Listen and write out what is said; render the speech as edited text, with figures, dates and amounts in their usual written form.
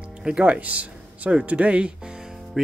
Hey guys, so today we